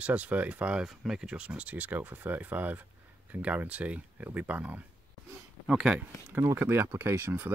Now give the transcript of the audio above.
It says 35, make adjustments to your scope for 35, can guarantee it'll be bang on. Okay, I'm going to look at the application for